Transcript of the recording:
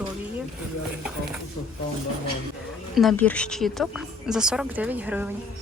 Набір щіток за 49 гривень.